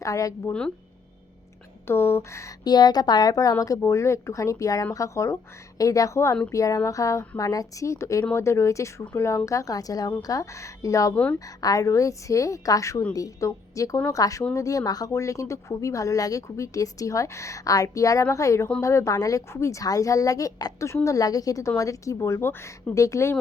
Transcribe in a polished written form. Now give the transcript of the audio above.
আর এক বনু। তো পেয়ারাটা পাড়ার পর আমাকে বলল একটুখানি পেয়ারা মাখা করো। এই দেখো আমি পেয়ারা মাখা বানাচ্ছি। তো এর মধ্যে রয়েছে শুকনো লঙ্কা, কাঁচা লঙ্কা, লবণ আর রয়েছে কাসুন্দি। তো যে কোনো কাসুন্দি দিয়ে মাখা করলে কিন্তু খুবই ভালো লাগে, খুবই টেস্টি হয়। আর পেয়ারা মাখা এরকমভাবে বানালে খুবই ঝাল ঝাল লাগে, এত সুন্দর লাগে খেতে, তোমাদের কি বলবো, দেখলেই।